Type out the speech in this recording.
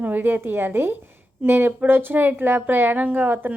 Video తీయాలి. నేను ఎప్పుడు వచ్చినా ఇట్లా ప్రయాణంగా వస్తున్నా.